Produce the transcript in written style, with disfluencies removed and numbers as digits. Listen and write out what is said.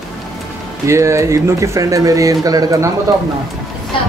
ये इग्नू की फ्रेंड है मेरी, इनका लड़का, नाम बताओ अपना।